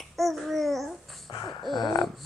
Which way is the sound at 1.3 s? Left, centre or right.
Left.